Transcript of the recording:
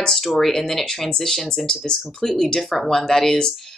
Story, and then it transitions into this completely different one that is